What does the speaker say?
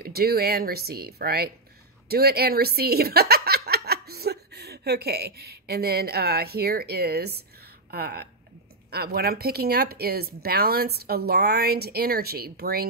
Do and receive, right? Do it and receive. Okay, and then here is what I'm picking up is balanced, aligned energy.